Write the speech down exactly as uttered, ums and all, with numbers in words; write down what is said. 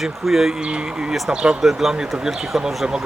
Dziękuję i jest naprawdę dla mnie to wielki honor, że mogę.